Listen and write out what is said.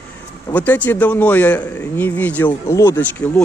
Вот эти давно я не видел лодочки.